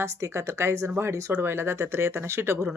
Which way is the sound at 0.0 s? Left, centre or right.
Right.